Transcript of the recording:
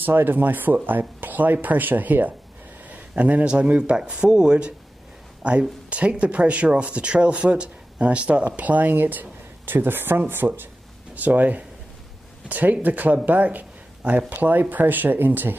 Side of my foot, I apply pressure here. And then as I move back forward, I take the pressure off the trail foot and I start applying it to the front foot. So I take the club back, I apply pressure into